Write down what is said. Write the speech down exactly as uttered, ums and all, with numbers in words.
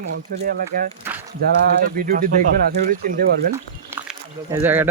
মহালছড়ি এলাকায় যারা এই ভিডিওটি দেখবেন আশা করি চিনতে পারবেন এই জায়গাটা।